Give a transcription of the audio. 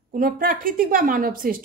কোনো প্রাকৃতিক বা মানব সৃষ্ট।